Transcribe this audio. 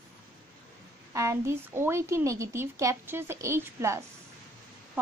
And this O18 negative captures H plus.